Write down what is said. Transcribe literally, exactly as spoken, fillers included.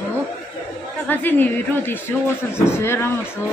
다 가지니 위로 디 쇼 선수 쇠라면서.